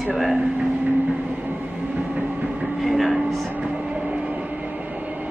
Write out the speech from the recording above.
To it. Who knows?